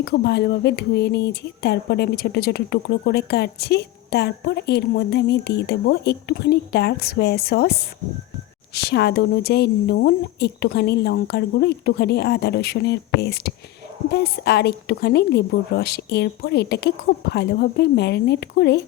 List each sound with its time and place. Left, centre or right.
0.0 s speech: left